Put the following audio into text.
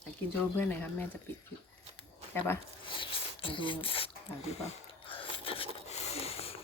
กินโชว์เพื่อนหน่อยครับแม่จะปิดคลิป ได้ปะ มาดูครับถามพี่เปล่า